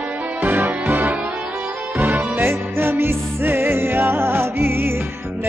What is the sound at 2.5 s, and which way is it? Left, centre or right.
Music, right.